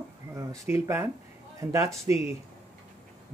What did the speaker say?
Steel pan, and that's the